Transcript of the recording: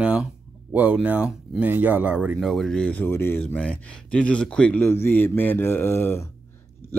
Now, man, y'all already know what it is, who it is, man. This is just a quick little vid, man, to